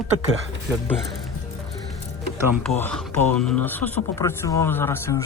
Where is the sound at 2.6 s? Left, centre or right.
Centre.